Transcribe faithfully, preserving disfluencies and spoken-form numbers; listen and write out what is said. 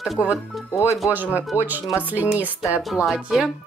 Такое вот, ой, боже мой, очень маслянистое платье.